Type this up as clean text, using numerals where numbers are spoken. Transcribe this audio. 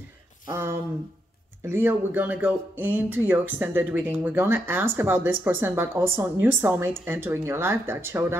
Leo, we're going to go into your extended reading. We're going to ask about this person, but also new soulmate entering your life that showed